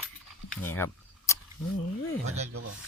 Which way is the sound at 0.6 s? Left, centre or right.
Centre.